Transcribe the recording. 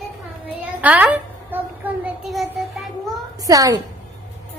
आ? सांग.